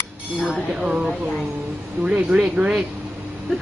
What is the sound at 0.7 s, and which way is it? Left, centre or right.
Speech, centre.